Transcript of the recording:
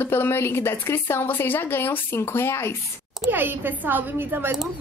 Pelo meu link da descrição, vocês já ganham R$ 5. E aí, pessoal, bem-vindos a mais um